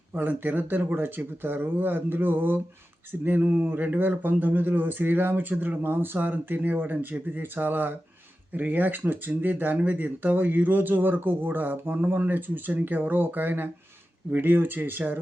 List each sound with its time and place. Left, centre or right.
0.2 s speech: right